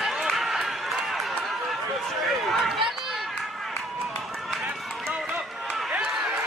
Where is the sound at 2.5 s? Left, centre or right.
Centre.